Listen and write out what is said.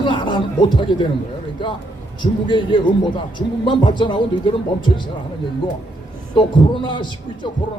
못하게 되는 거예요. 그러니까 중국의 이게 음모다. 중국만 발전하고 너희들은 멈춰 있어라 하는 얘기고, 또 코로나19 있죠. 코로나.